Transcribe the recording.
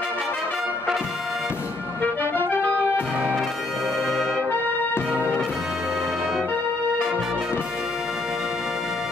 (no speech)